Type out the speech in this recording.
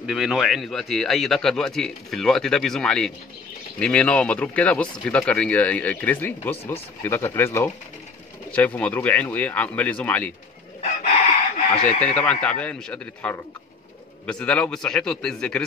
بما ان هو عيني دلوقتي اي دكر دلوقتي في الوقت ده بيزوم عليه، بما ان هو مضروب كده. بص في دكر كريزلي، بص في دكر كريزلي اهو، شايفه مضروب يا عينه إيه، عمال يزوم عليه عشان التاني طبعا تعبان مش قادر يتحرك. بس ده لو بصحته.